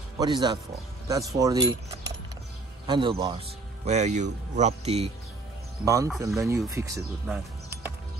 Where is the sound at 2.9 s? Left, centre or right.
Centre.